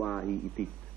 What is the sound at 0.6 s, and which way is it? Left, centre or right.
Music, centre.